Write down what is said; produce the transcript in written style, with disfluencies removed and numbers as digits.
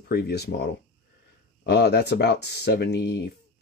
Previous model. That's about 70.